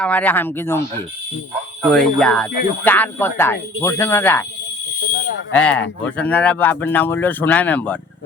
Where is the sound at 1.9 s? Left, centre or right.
Centre.